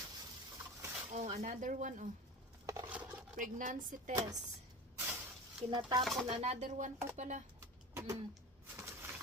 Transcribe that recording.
Oh, another one, oh. Pregnancy test. Tinatapon. Another one pa pala.